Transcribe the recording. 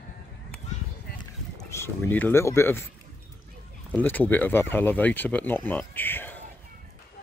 So we need a little bit of up elevator, but not much.